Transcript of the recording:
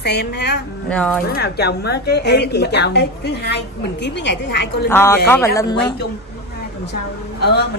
Xem ha. Rồi. Bữa nào chồng á, cái em chị chồng. Ê, thứ hai mình kiếm cái ngày thứ hai cô Linh về có bà Linh quay chung. Hai tuần sau. Mình.